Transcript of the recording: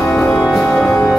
(no speech)